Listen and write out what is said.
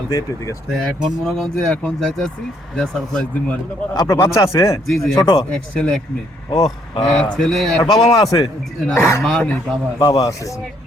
একটু এদিকে আসেন। তো এখন মনে করেন যে এখন যাইতেছি, যা সারপ্রাইজ দিব আর কি। আপনার বাচ্চা আছে? জি। ছোট? এক ছেলে এক মেয়ে। ও। এক ছেলে। আর বাবা মা আছে? না, মা নেই, বাবা আছে। বাবা আছে।